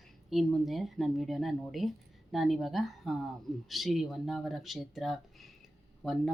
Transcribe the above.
ಇನ್ನು ಮುಂದೆ ನನ್ನ ವೀಡಿಯೋನ ನೋಡಿ. ನಾನಿವಾಗ ಶ್ರೀ ಹೊನ್ನಾವರ ಕ್ಷೇತ್ರ.